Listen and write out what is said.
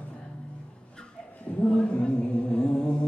Ooh.